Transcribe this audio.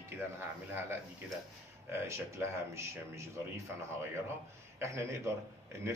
كده أنا هعملها، لا دي كده شكلها مش ظريف أنا هغيرها. إحنا نقدر.